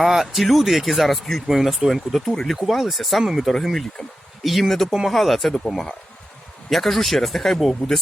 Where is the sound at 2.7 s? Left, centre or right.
Centre.